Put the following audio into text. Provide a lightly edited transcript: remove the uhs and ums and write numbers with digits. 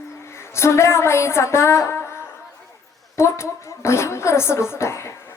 सुंदराबाईच आता पोट भयंकर असं दुखत आहे.